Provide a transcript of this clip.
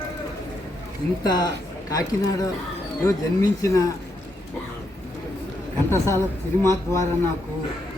ఇంత కాకినాడలో జన్మించిన ఘంటసాల సినిమా ద్వారా నాకు.